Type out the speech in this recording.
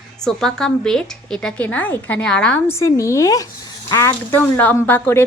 Sofa cum bed, এটাকে না এখানে আরামসে নিয়ে একদম লম্বা করে।